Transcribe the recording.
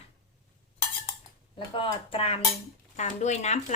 แล้วก็ตามด้วยน้ำปลา